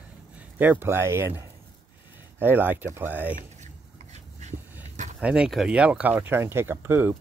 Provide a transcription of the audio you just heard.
They're playing. They like to play. I think a yellow collar trying to take a poop.